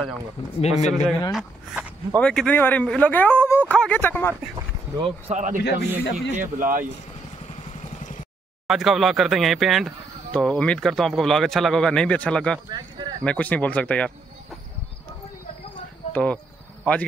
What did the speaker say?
जाऊंगा। अबे कितनी बारी लगे वो खा के चक मारते। लोग सारा दिखता भी है कि के बुला। आज का व्लॉग करते हैं यहीं पे एंड। तो उम्मीद करता हूँ आपको व्लॉग अच्छा लगा होगा, नहीं भी अच्छा लगा मैं कुछ नहीं बोल सकता यार। तो आज।